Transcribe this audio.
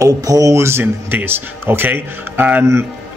Opposing this, okay? And